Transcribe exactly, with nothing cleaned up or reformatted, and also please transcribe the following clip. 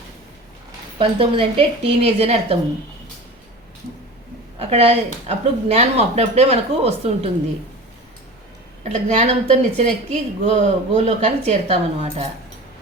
పంతొమ్మిది అంటే టీనేజ్ అని అర్థం. అక్కడ అప్పుడు జ్ఞానం అప్పుడప్పుడే మనకు వస్తూ ఉంటుంది. అట్లా జ్ఞానంతో నిచ్చెనెక్కి గో గోలోకానికి చేరుతామన్నమాట.